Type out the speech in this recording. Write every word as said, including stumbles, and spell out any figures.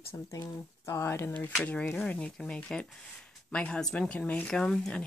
Something thawed in the refrigerator and you can make it. My husband can make them, and